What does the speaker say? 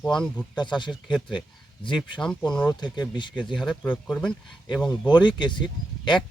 1 ভুট্টা চাষের ক্ষেত্রে জিপসাম 15 থেকে 20 কেজি হারে প্রয়োগ করবেন এবং বোরিক অ্যাসিড 1